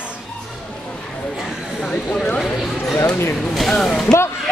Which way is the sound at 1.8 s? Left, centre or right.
Centre.